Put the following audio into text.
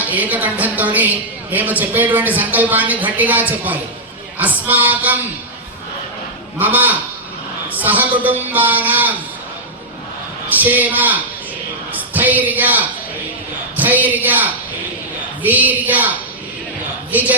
ఏకకంఠంతో మేము చెప్పేటువంటి సంకల్పాన్ని గట్టిగా చెప్పాలి. అస్మాకం మమ సహకుటుంబానాం క్షేమ స్థైర్య ధైర్య వీర్య విజయ.